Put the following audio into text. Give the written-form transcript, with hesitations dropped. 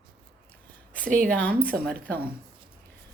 Shriram Samarth.